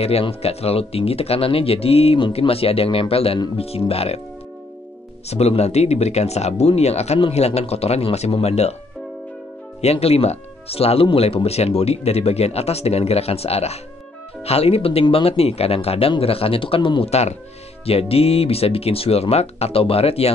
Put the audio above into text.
Air yang gak terlalu tinggi tekanannya, jadi mungkin masih ada yang nempel dan bikin baret. Sebelum nanti diberikan sabun yang akan menghilangkan kotoran yang masih membandel. Yang kelima, selalu mulai pembersihan bodi dari bagian atas dengan gerakan searah. Hal ini penting banget nih, kadang-kadang gerakannya tuh kan memutar. Jadi bisa bikin swirl mark atau baret yang